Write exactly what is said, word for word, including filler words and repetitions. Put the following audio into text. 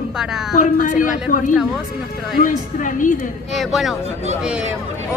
Para hacer valer nuestra voz y nuestro derecho. Nuestra líder. Eh, bueno, eh,